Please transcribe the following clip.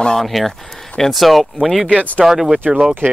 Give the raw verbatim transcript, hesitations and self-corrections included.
On here. And so when you get started with your locator,